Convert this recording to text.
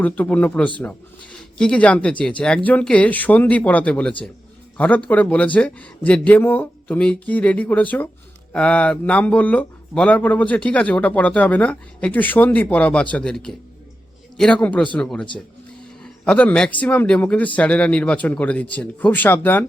গুরুত্বপূর্ণ প্রশ্ন। কি কি জানতে চেয়েছে? একজনকে সন্ধি পড়াতে বলেছে, হঠাৎ করে বলেছে যে ডেমো তুমি কি রেডি করেছো, নাম বললো, বলার পরে বলছে ঠিক আছে ওটা পড়াতে হবে না, একটু সন্ধি পড়াও বাচ্চাদেরকে, এরকম প্রশ্ন করেছে। অর্থাৎ ম্যাক্সিমাম ডেমো কিন্তু স্যারেরা নির্বাচন করে দিচ্ছেন, খুব সাবধান।